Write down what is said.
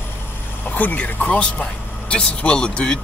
I couldn't get across, mate. Just as well the dude